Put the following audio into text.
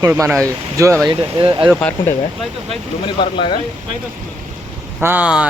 మన జో ఏంటి, అదో పార్క్ ఉంటుందా? లుంబిని పార్క్ లాగా.